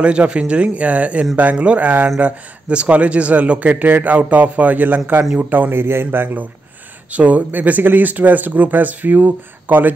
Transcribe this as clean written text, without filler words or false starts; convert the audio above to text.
College of Engineering in Bangalore, and this college is located out of Yelahanka New Town area in Bangalore. So basically East West Group has few colleges.